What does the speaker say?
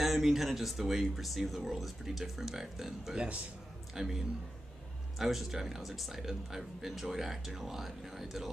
I mean, kind of just the way you perceive the world is pretty different back then. But Yes. I mean, I was excited. I enjoyed acting a lot. You know, I did a